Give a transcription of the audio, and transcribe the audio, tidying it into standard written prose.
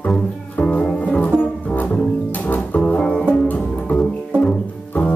(no speech)